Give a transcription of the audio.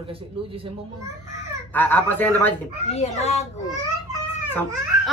Kasih lucu semua. Apa sih yang baji'? Iya, lagu.